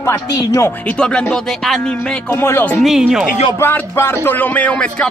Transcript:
Patiño, y tú hablando de anime como los niños. Y yo Bart Bartolomeo me escapo.